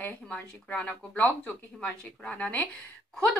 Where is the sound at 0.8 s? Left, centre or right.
Left.